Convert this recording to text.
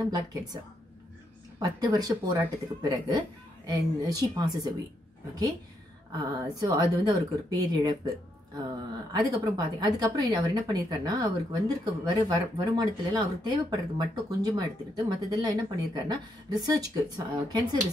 Blood cancer. 10 வருஷ போராட்டத்துக்கு பிறகு and she passes away. Okay, so அது வந்து அவருக்கு ஒரு பேரிழப்பு. அதுக்கப்புறம் அவர் என்ன பண்ணியிருக்காருன்னா, அவருக்கு வந்திருக்க வருமானத்துலலாம் அவருக்கு தேவைப்படுறது மட்டும் கொஞ்சமாக எடுத்துக்கிட்டு மற்றதெல்லாம் என்ன பண்ணியிருக்காருன்னா ரிசர்ச்க்கு, கேன்சர்.